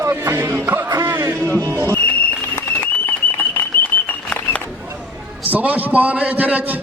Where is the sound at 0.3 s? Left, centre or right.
Right.